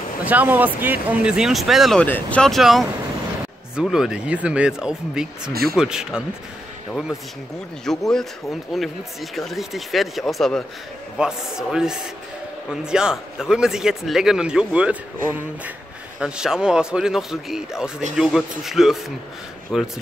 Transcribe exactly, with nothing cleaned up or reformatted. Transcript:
Dann schauen wir mal, was geht und wir sehen uns später, Leute. Ciao, ciao. So Leute, hier sind wir jetzt auf dem Weg zum Joghurtstand. Da holen wir sich einen guten Joghurt und ohne Hut sehe ich gerade richtig fertig aus, aber was soll's. Und ja, da holen wir sich jetzt einen leckeren Joghurt und dann schauen wir mal, was heute noch so geht, außer den Joghurt zu schlürfen oder zu